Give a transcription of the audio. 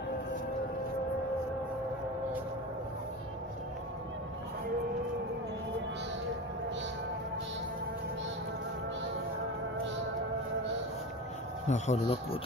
لا حول ولا قوة.